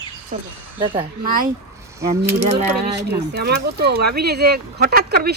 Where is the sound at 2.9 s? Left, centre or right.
Right.